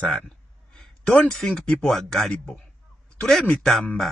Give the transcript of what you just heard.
Sana. Don't think people are gullible. Tulemitamba.